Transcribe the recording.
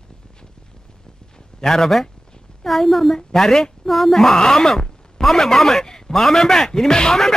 யார் அவ? தாய் மாமா. யாரு? மாமா. மாமா மாமா மாமா மாமன். இனிமே மாமன்.